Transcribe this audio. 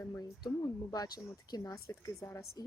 Ми. Тому ми бачимо такі наслідки зараз. І